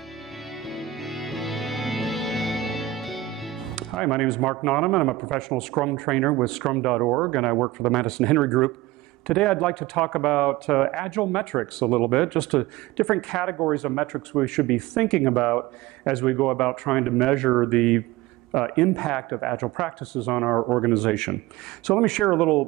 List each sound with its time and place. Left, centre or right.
0.7 s music: centre
3.7 s music: centre
4.3 s speech: centre
8.0 s speech: centre